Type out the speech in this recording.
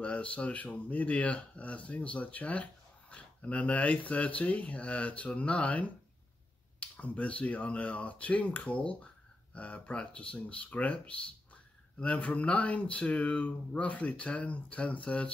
Social media things I check. And then at 8:30 till 9, I'm busy on our team call, practicing scripts. And then from 9 to roughly 10, 10:30,